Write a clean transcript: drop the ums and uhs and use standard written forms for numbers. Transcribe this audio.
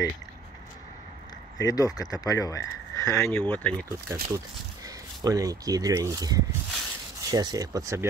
Рядовка тополевая. А они вот они тут как тут. Вон они какие ядрененькие. Сейчас я их подсоберу.